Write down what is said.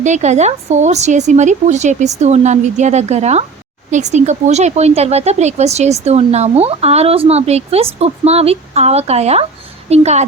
కదా, ఫోర్స్ చేసి మరీ పూజ చేపిస్తూ ఉన్నాను విద్య దగ్గర. నెక్స్ట్ ఇంకా పూజ అయిపోయిన తర్వాత బ్రేక్ఫాస్ట్ చేస్తూ ఉన్నాము. ఆ రోజు మా బ్రేక్ఫాస్ట్ ఉప్మా విత్ ఆవకాయ. ఇంకా.